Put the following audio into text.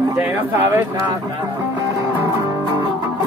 Que no sabes nada.